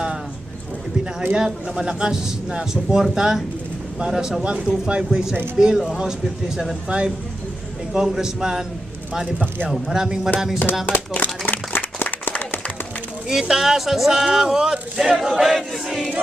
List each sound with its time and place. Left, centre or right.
1.3 s speech: centre
9.6 s speech: centre
10.8 s a sound: left
12.3 s run: left
13.5 s speech: centre